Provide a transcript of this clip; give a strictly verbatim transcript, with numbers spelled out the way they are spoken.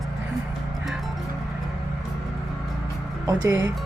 어제.